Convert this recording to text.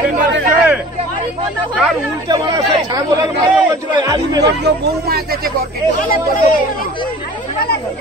তার উল্টে মারা সে ছাগলের মারবে বলছিল, বৌমা এসেছে।